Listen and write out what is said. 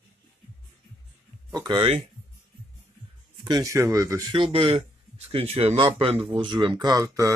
Ok. Skręciłem ze śruby, skręciłem napęd, włożyłem kartę.